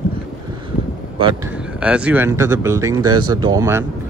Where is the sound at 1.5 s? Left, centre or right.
Centre.